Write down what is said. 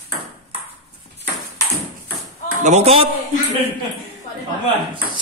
Đá bóng tốt.